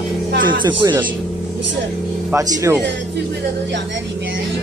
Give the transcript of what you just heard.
这最贵的是？不是， 8765。最贵的都养在里面。